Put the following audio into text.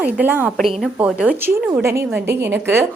இதெல்லாம் அப்படின்னு போது சீனு உடனே வந்து எனக்கு